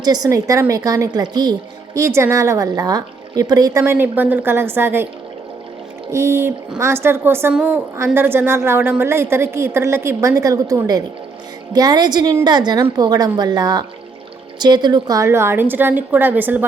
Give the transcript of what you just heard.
చేస్తున్న ఇతర మెకానిక్లకి ఈ జనాల వల్ల విపరీతమైన ఇబ్బందులు కలగసాగాయి. ఈ మాస్టర్ కోసము అందరు జనాలు రావడం వల్ల ఇతరులకి ఇబ్బంది కలుగుతూ ఉండేది. గ్యారేజీ నిండా జనం పోవడం వల్ల చేతులు కాళ్ళు ఆడించడానికి కూడా వెసులుబాటు.